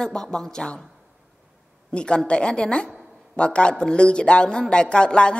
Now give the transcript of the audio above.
បោះបង់ចោលនិកន្តិទេណា។ បើកើតពន្លឺជាដើមហ្នឹងដែលកើតឡើង។